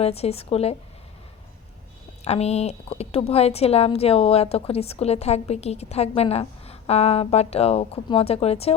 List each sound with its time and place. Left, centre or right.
0.0 s a woman's voice: left
2.2 s a woman's voice: left